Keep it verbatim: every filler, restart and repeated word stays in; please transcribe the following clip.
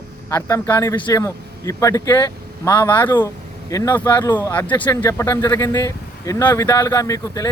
అర్థం కాని విషయము. ఇప్పటికే మా వారు ఎన్నోసార్లు అబ్జెక్షన్ చెప్పడం జరిగింది. ఎన్నో విధాలుగా మీకు తెలియ.